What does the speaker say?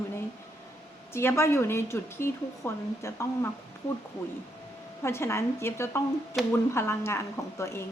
เจี๊ยบว่าอยู่ในจุดที่ทุกคนจะต้องมาพูดคุย เพราะฉะนั้นเจี๊ยบจะต้องจูนพลังงานของตัวเอง